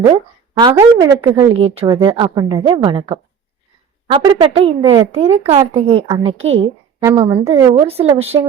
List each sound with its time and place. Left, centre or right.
0.0 s a woman's voice: centre